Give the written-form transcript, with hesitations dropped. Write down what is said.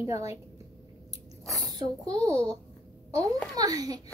Go like, so cool. Oh my.